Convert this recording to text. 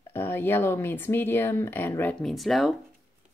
Yellow means medium and red means low.